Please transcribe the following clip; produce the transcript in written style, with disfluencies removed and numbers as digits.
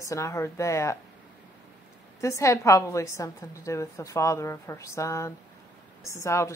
And I heard that. This had probably something to do with the father of her son. This is all just.